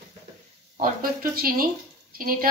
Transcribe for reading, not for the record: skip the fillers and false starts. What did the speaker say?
অল্প একটু চিনি, চিনিটা।